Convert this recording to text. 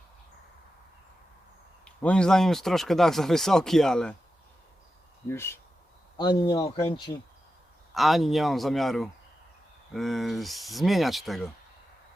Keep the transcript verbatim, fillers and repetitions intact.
Moim zdaniem jest troszkę dach za wysoki, ale już ani nie mam chęci, ani nie mam zamiaru yy, zmieniać tego.